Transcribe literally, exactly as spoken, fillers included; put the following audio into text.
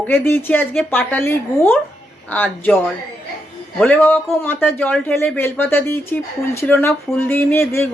ভোগে দিয়েছি আজকে পাটালি গুড় আর জল। ভোলে বাবাকেও মাথায় জল ঢেলে বেলপাতা দিয়েছি, ফুল ছিল না ফুল দিয়ে নিয়ে দিয়ে।